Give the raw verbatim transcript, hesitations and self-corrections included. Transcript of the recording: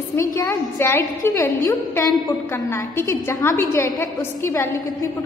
इसमें क्या है, z की value ten put करना है, ठीक है। जहां भी z है उसकी वैल्यू कितनी पुट।